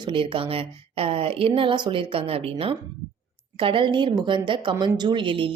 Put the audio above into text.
சொல்லியிருக்காங்க. என்னெல்லாம் சொல்லியிருக்காங்க அப்படின்னா, கடல் நீர் முகந்த கமஞ்சூல் எழிலி.